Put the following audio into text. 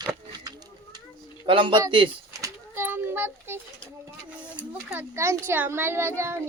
कलम 32. कलम 32 भूखंडांची अंमलबजावणी.